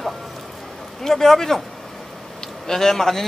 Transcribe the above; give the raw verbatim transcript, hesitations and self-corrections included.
Enggak, biar habis dong. Ya, saya makan ini.